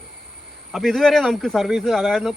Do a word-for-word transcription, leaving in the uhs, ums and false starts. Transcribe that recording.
അപ്പോൾ ഇതുവരെ നമുക്ക് സർവീസ്, അതായത്.